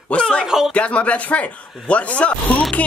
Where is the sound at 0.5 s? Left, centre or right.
Centre.